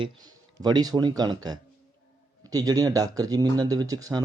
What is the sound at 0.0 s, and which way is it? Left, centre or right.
Speech, centre.